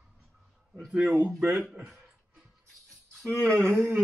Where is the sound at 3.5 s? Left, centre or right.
Right.